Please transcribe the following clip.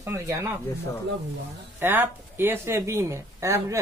समझ गया ना? F A से बी में, एफ जो।